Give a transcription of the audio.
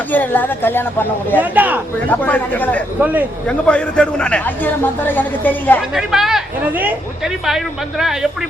ஐயர் இல்லாத கல்யாணம் பண்ண முடியாது. ஏண்டா? தப்பா நினைக்கல. சொல்லு. எங்க போய் ஐயரை தேடுவேன் நானு? ஐயர் மந்திரம் எனக்கு தெரியல. உனக்கு தெரியுமா? என்னது? உனக்கு தெரியுமா ஐயர் மந்திரம் எப்படி?